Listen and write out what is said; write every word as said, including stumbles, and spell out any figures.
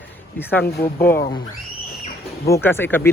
Isang bubong. Bukas ay kabila.